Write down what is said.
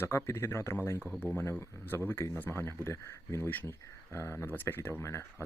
Закап під гідратор маленького, бо у мене завеликий, на змаганнях буде він лишній, на 25 літрів у мене. А